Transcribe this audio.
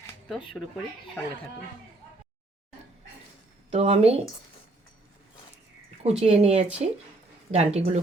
তো শুরু করি, সঙ্গে থাকুন। তো আমি কুচিয়ে নিয়েছি ডান্টিগুলো।